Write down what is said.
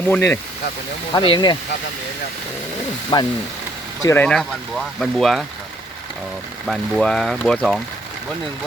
มูลนี่ ครับข้าวเหนียวมูน ทำเองเนี่ย ครับทำเองครับ โอ้บ้านชื่ออะไรนะ บ้านบัว บ้านบัว อ๋อบ้านบัวบัวสอง บัวหนึ่งบัว